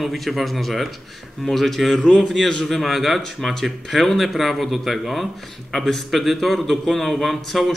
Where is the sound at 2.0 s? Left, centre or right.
Centre.